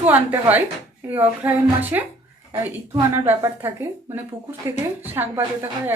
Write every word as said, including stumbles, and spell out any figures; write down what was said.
আনতে হয় এই অগ্রহায়ণ মাসে, ইতু আনার ব্যাপার থাকে, মানে পুকুর থেকে শাক বাজাতে হয়।